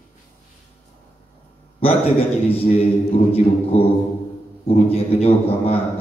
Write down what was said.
Bateganyirije urubyiruko urugendo nyobokamana.